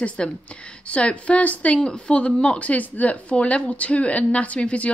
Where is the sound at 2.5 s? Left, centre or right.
Left.